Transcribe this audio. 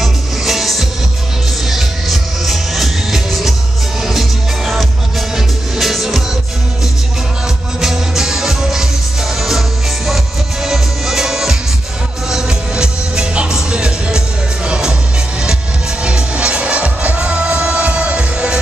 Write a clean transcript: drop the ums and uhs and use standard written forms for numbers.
Upstairs, your turn now.